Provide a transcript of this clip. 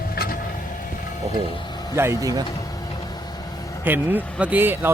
โอ้โห ใหญ่จริงนะ เห็นเมื่อกี้เรา